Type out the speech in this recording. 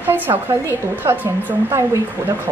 黑巧克力独特甜中带微苦的口。